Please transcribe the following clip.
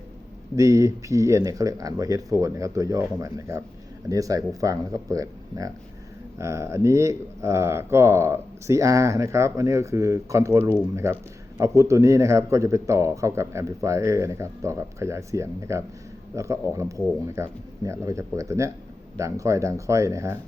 DPN เนี่ยเขาเรียกอ่านว่า headphone นะครับ ตัวย่อของมันนะครับ อันนี้ใส่หูฟังแล้วก็เปิดนะ อันนี้ ก็ CR นะครับ อันนี้ก็คือ Control Room นะครับ output ตัวนี้นะครับก็จะไปต่อเข้ากับ Amplifier นะครับ ต่อกับขยายเสียงนะครับ แล้วก็ออกลำโพงนะครับ เนี่ยเราก็จะเปิดตัวเนี้ยดังค่อยดังค่อยนะฮะ